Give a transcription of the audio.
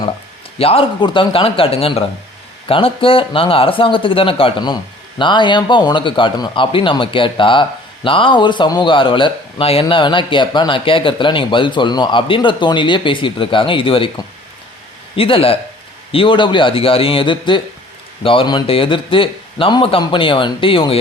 யாருக்கு கொடுத்தாங்க கணக்கு காட்டுங்கன்றாங்க. கணக்கை நாங்கள் அரசாங்கத்துக்கு தானே காட்டணும், நான் ஏன்பா உனக்கு காட்டணும் அப்படின்னு நம்ம கேட்டால், நான் ஒரு சமூக ஆர்வலர், நான் என்ன வேணால் கேட்பேன், நான் கேட்கறதுல நீங்கள் பதில் சொல்லணும் அப்படின்ற தோணிலேயே பேசிகிட்டு இருக்காங்க இது வரைக்கும். இதில் EOW அதிகாரியும் எதிர்த்து, கவர்மெண்ட்டை எதிர்த்து, நம்ம கம்பெனியை வந்துட்டு இவங்க.